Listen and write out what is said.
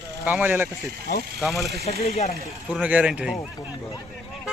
कामाला याला कसे आहेत? हो. कामाला कसे? सगळी गॅरंटी. पूर्ण गॅरंटी आहे. हो, पूर्ण. बरं.